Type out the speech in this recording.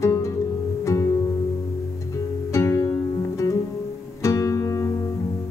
(no speech)